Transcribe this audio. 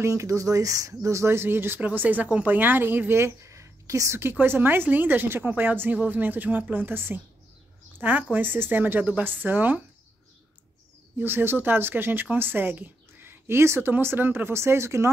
Link dos dois vídeos para vocês acompanharem e ver que coisa mais linda a gente acompanhar o desenvolvimento de uma planta assim, tá? Com esse sistema de adubação e os resultados que a gente consegue. Isso eu tô mostrando para vocês o que nós